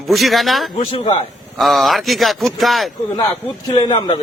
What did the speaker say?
ভুসি খায় না? ভুসি খায়। আর কি খায়? খুদ খায়? না, খুদ খিলাই না আমরা।